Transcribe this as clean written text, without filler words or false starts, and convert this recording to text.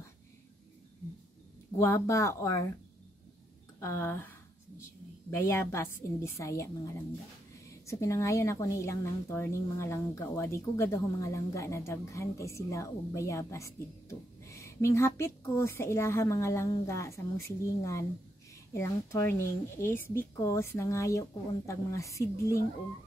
Guava or bayabas in Bisaya, mga langga. So pinangayon ako ni ilang nang turning, mga langga. Wa di ko gadaho, mga langga, na daghan kay sila og bayabas didto. Minghapit ko sa ilaha, mga langga, sa mong silingan ilang turning is because nangayo ko untag mga seedling og.